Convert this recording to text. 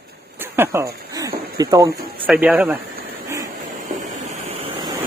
พี่โต้งใส่เบียร์ใช่ไหม